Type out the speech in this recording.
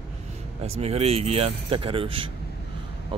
Ez még a régi ilyen tekerős. A